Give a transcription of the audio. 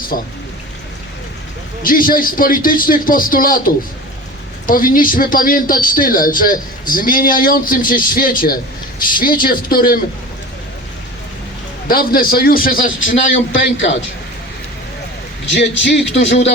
Dzisiaj z politycznych postulatów powinniśmy pamiętać tyle, że w zmieniającym się świecie, w świecie, w którym dawne sojusze zaczynają pękać, gdzie ci, którzy